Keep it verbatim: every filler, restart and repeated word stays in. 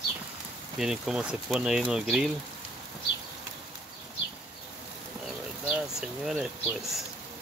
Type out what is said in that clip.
Miren cómo se pone ahí en el grill. La verdad, señores, pues.